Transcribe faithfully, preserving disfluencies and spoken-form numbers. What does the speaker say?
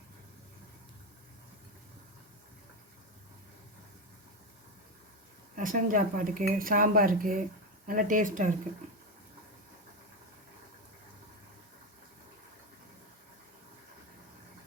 ரசம் சாப்பாட்டுக்கு, சாம்பாருக்கு நல்லா டேஸ்ட்டாக இருக்குது.